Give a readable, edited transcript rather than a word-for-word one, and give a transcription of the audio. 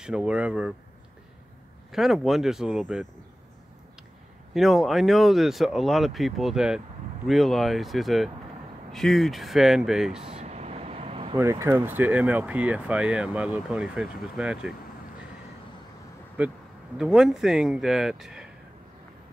Or wherever, kind of wonders a little bit. You know, I know there's a lot of people that realize there's a huge fan base when it comes to MLPFIM, My Little Pony Friendship is Magic. But the one thing that